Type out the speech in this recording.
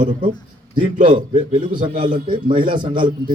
దీంట్లో వెలుగు సంఘాలు అంటే మహిళా సంఘాలకు.